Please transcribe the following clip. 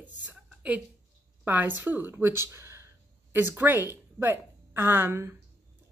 It buys food, which is great, but